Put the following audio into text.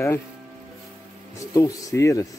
As touceiras.